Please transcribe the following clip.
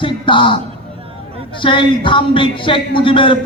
শিকদার, সেই দাম্ভিক শেখ মুজিবের।